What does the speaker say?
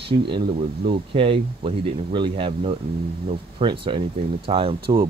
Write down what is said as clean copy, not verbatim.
Shooting with Lil K, but he didn't really have no prints or anything to tie him to it.